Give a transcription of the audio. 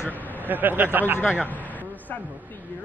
OK，咱们一起看一下。汕头第一。